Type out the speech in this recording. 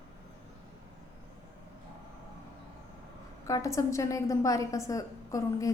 काटा चमच्याने एकदम बारीक असं करून घ्यायचं.